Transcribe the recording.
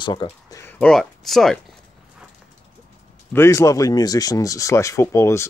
Soccer. All right, so these lovely musicians slash footballers.